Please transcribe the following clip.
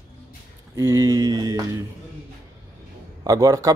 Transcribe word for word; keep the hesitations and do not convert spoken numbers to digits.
E agora